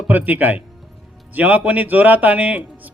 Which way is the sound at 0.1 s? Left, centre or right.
Right.